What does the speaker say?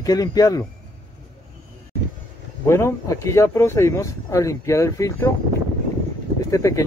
Hay que limpiarlo. Bueno, aquí ya procedimos a limpiar el filtro. Este pequeño.